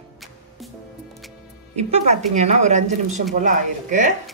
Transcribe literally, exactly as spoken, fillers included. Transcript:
இப்போ பார்த்தீங்கன்னா ஒரு அஞ்சு நிமிஷம் போல் ஆயிருக்கு.